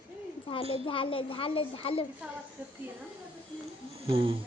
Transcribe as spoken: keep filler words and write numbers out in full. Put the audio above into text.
झालं झालं झालं झालं. हम्म.